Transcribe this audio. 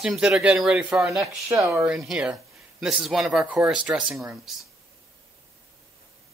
Costumes that are getting ready for our next show are in here. And this is one of our chorus dressing rooms.